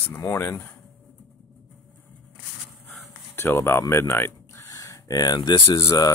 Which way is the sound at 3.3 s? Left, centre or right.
Left.